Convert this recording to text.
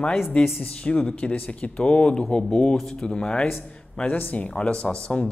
Mais desse estilo do que desse aqui todo robusto e tudo mais. Mas assim, olha só, são